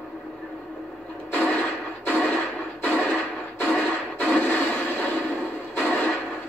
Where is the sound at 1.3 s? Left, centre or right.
Left.